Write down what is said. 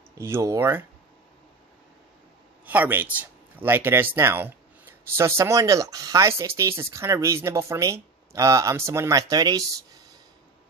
Your heart rate, like it is now. So somewhere in the high 60s is kind of reasonable for me. I'm somewhere in my 30s.